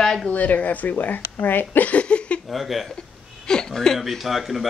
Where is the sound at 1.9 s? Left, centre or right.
Left.